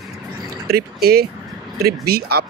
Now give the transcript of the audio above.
Trip A, trip B आप।